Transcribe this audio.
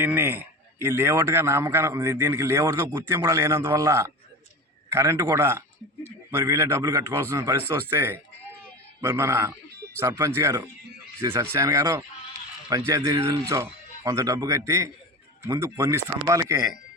దీన్ని ఈ లేఅవుట్గా నామకరణం, దీనికి లేఅవుట్గా గుర్తింపు కూడా లేనందువల్ల కరెంటు కూడా మరి వీళ్ళే డబ్బులు కట్టుకోవాల్సిన పరిస్థితి వస్తే, మరి మన సర్పంచ్ గారు శ్రీ సత్యనారాయణ గారు పంచాయతీ నిధుల నుంచో కొంత డబ్బు కట్టి ముందు కొన్ని స్తంభాలకే.